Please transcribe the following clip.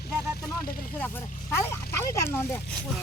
இதை நோண்டு இதில் இருக்குதா பாரு. கழுவிட்டான் நோண்டு.